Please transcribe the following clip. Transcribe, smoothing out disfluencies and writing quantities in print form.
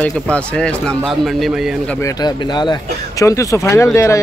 के पास है इस्लामाबाद मंडी में, ये उनका बेटा है बिलाल है। 3400 फाइनल दे रहा है।